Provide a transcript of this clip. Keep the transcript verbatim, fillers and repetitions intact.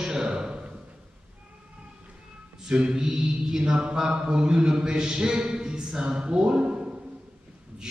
Celui qui n'a pas connu le péché, dit saint Paul,